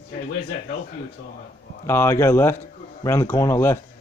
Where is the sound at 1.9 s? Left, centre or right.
Centre.